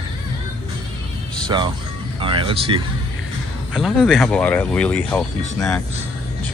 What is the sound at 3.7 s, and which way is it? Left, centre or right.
Speech, centre.